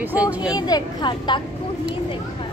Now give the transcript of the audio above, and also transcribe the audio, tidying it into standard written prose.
ତାକୁ ହିଁ ଦେଖା, ତାକୁ ହିଁ ଦେଖା।